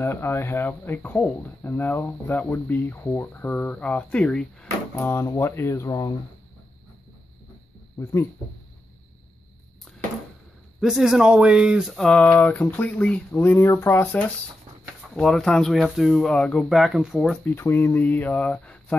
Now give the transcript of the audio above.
That I have a cold, and now that would be her theory on what is wrong with me. This isn't always a completely linear process. A lot of times we have to go back and forth between the